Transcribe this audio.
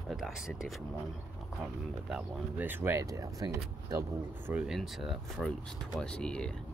But that's a different one. I can't remember that one. But it's red. I think it's double fruiting, so that fruits twice a year.